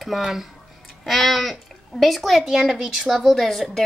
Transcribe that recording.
Come on. Basically at the end of each level, there's